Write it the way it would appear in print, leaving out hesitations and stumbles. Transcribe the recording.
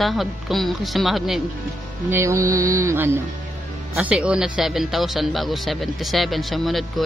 Sahod kung sumahod ngayong ano. Kasi una 7,000 bago 77, sumunod ko.